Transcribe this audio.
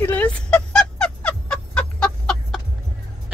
Liz.